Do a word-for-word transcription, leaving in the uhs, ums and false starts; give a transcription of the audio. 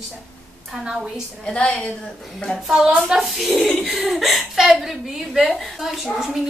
Canal Extra. É da, é da... Falando da Febre Bieber, os meninos.